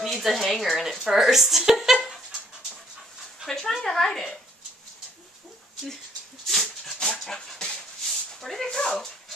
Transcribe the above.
Needs a hanger in it first. Quit trying to hide it. Where did it go?